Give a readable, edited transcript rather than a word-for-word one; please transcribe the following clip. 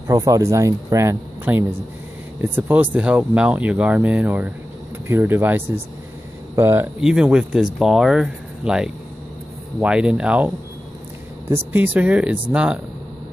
Profile Design brand claim is. It's supposed to help mount your Garmin or computer devices, but even with this bar like widened out, this piece right here is not